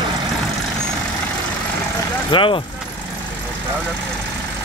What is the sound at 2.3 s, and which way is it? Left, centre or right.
Speech, left.